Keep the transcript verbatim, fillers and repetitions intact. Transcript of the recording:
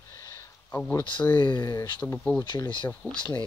Огурцы, чтобы получились вкусные.